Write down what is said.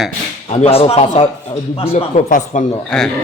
আমি আরো 2 লক্ষ 55।